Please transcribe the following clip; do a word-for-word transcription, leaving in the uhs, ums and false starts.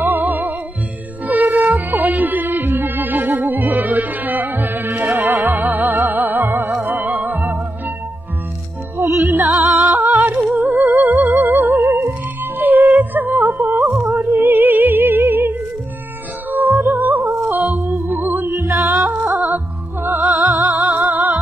울어본들 못하나. 봄날을 잊어버린 서러운 낙화.